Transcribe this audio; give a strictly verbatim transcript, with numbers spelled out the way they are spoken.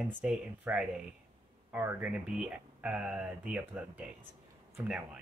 Wednesday and Friday are gonna be uh, the upload days from now on.